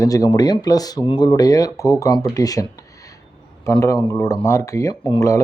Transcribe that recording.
தெரிஞ்சுக்க முடியும். ப்ளஸ் உங்களுடைய காம்படிஷன் பண்ணுறவங்களோட மார்க்கையும் உங்களால்.